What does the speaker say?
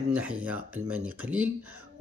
الناحية المني قليل.